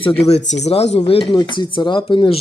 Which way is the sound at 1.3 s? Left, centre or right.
Left.